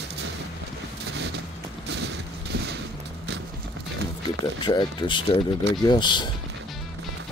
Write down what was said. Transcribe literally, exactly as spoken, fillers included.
Let's get that tractor started, I guess.